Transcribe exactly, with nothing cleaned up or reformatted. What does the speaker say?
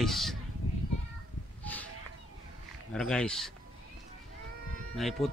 Guys. Mara guys. Naiput.